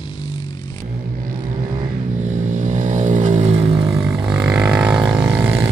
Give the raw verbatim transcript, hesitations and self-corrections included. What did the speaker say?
(no speech)